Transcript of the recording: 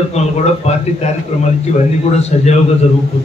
కూడా పార్టీ కార్యక్రమాలు ఇచ్చి ఇవన్నీ కూడా సజావుగా జరుగుతుంది.